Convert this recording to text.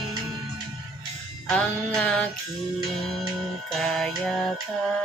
Ang aking kayakap.